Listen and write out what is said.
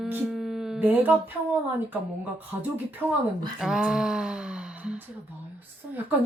내가 평안하니까 뭔가 가족이 평안한 느낌 있잖아. 문제가 나였어? 약간.